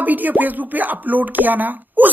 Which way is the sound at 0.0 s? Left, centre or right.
Right.